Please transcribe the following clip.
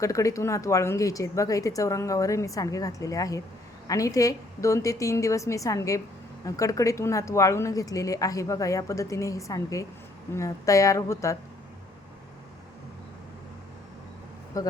कडकडीत उन्हात वाळून घ्यायचे आहेत. बघा, इथे चौरंगावर मी सांडगे घातलेले आहेत आणि इथे 2 ते 3 दिवस मी सांडगे कडकडीत उन्हात वाळून घेतलेले आहे. बघा, या पद्धतीने हे सांडगे तयार होतात. बघा.